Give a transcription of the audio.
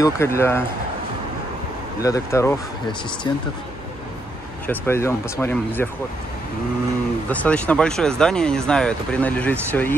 Для докторов и ассистентов. Сейчас пойдем посмотрим, где вход. Достаточно большое здание, я не знаю, это принадлежит все.